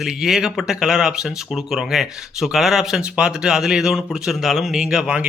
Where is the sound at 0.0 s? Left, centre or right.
Centre.